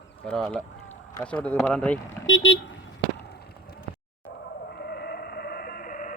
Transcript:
பரவாயில்ல, கஷ்டப்பட்டதுக்கு பலன்.